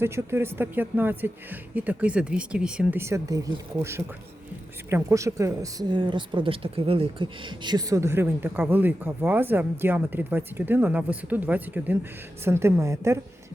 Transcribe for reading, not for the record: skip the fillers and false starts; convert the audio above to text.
За 415 і такий за 289 кошик. Ось прям кошики, розпродаж такий великий. 600 гривень така велика ваза, в діаметрі 21, вона в висоту 21 сантиметр.